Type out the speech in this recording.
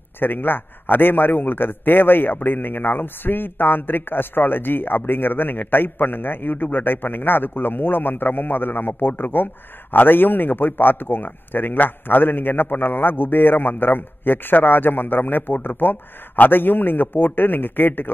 சரிங்களா? அதே மாதிரி உங்களுக்கு அது தேவை அப்படின்னீங்கனாலும் ஸ்ரீ தாந்திரிக் அஸ்ட்ராலஜி அப்படிங்கிறத நீங்கள் டைப் பண்ணுங்கள். யூடியூப்பில் டைப் பண்ணிங்கன்னா அதுக்குள்ள மூல மந்திரமும் அதில் நம்ம போட்டிருக்கோம், அதையும் நீங்கள் போய் பார்த்துக்கோங்க. சரிங்களா? அதில் நீங்கள் என்ன பண்ணலாம்னா குபேர மந்திரம், யக்ஷராஜ மந்திரம்னே போட்டிருப்போம், அதையும் நீங்கள் போட்டு நீங்கள் கேட்டுக்கலாம்.